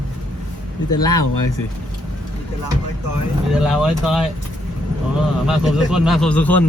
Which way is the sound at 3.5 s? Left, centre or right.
Centre.